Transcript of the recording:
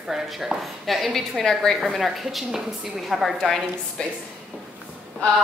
Furniture. Now in between our great room and our kitchen, you can see we have our dining space.